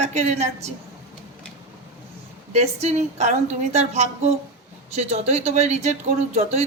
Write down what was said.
ব্যাকের energy, destiny, কারণ তুমি তার ভাগ্য। সে যতই তোমায় রিজেক্ট করুক, যতই।